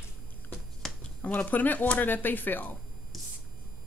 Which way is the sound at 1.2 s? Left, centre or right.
Left.